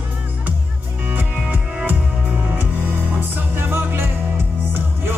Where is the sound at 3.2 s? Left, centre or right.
Right.